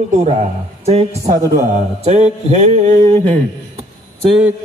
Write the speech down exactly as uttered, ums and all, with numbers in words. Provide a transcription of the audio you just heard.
Kultura. Cek satu dua, cek he he, cek.